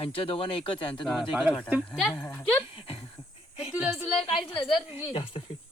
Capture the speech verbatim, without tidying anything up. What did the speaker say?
ह्यांच्या दोघांना एकच आहे, ह्यांच्या दोघांचा एकच वाटा. चुप. तुला तुला काहीच नाही जर घे.